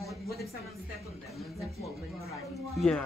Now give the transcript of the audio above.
What if someone step on them and they fall when you're running? Yeah.